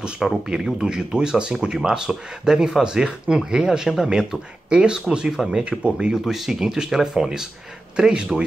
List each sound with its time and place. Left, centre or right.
0.0 s speech: centre
5.3 s speech: centre
5.6 s speech: right
6.2 s speech: centre